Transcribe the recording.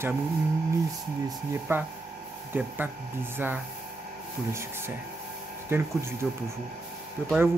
Amis, n'essayez pas des packs bizarres pour le succès. C'était une courte vidéo pour vous. Préparez-vous.